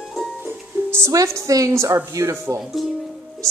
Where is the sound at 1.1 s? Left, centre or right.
Right.